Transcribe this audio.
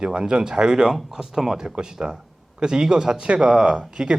이제 완전 자율형 customer가 될 것이다. 그래서 이거 자체가 기계